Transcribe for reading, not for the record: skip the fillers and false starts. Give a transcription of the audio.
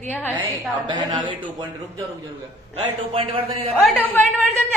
नहीं, अब बहन आ गई 2 पॉइंट, रुक जाओ रुक जाओ रुक जाओ। 2 पॉइंट वर्जन। और 2 पॉइंट वर्जन।